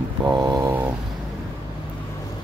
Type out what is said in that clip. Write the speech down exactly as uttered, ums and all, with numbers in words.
Un po'.